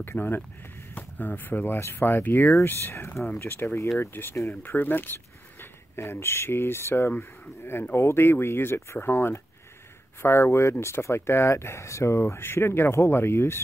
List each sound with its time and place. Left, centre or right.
0.0 s speech: left